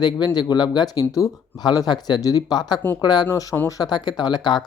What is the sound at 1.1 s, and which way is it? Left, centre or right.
Speech, left.